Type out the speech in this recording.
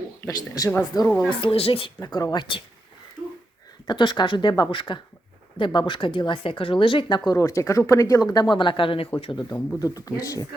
Бачите, жива, здорова, ось лежить на кроваті. Та то ж кажу, де бабушка? Де бабушка ділася? Я кажу, лежить на курорті. Я кажу, в понеділок домой, вона каже, не хочу додому, буду тут лише.